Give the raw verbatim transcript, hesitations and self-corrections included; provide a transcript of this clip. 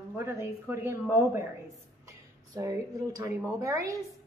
What are these called again? Mulberries. So little tiny mulberries.